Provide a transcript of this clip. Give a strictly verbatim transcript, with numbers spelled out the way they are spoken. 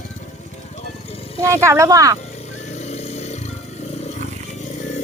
ไงกลับแล้วบ่